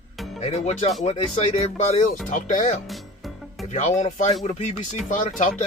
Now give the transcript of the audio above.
Ain't it what they say to everybody else? Talk to Al. If y'all want to fight with a PBC fighter, talk to